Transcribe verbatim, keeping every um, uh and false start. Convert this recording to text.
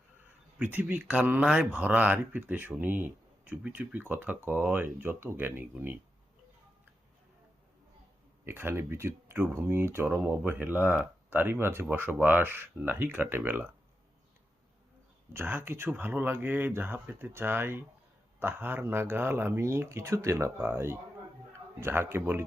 পৃথিবী কান্নায় ভরা আড়ি পেতে শুনি, চুপি চুপি কথা কয় যত জ্ঞানী গুণী। এখানে বিচিত্র ভূমি চরম অবহেলা, তারই মাঝে বসবাস নাহি কাটে বেলা। যাহা কিছু ভালো লাগে, যাহা পেতে চাই, তাহার নাগাল আমি কিছুতে না পাই। যাহাকে বলি।